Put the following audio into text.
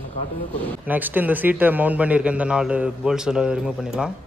Next இந்த சீட்டை mount பண்ணியிருக்க இந்த 4 போல்ட்ஸில் ரிமூவ் பண்ணிடலாம்.